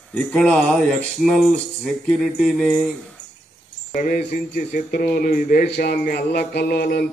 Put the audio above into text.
ఇక్కడ ఎక్స్టర్నల్ సెక్యూరిటీని ప్రవేశించి శత్రువులు ఈ దేశాన్ని అల్లకల్లోలం.